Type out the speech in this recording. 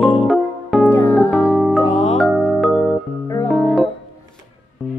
Ro. Ro.